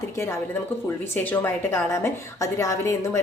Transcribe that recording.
രാവിലെ നമുക്ക് ഫുൾ വിശേഷവുമായിട്ട് കാണാമേ. അത് രാവിലെ എന്നും.